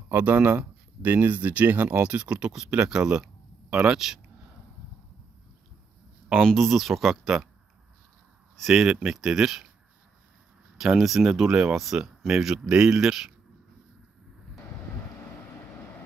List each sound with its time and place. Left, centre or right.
0.1 s speech: right; by 4.0 s centre
6.3 s speech: centre
8.5 s speech: centre
10.8 s speech: centre